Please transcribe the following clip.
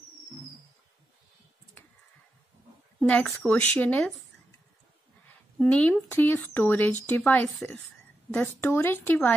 Next question is, name three storage devices. The storage device